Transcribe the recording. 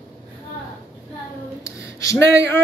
שני.